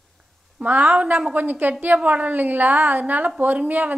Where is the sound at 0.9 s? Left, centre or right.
Right.